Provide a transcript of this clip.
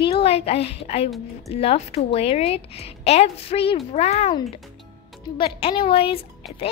Feel like I love to wear it every round. But anyways,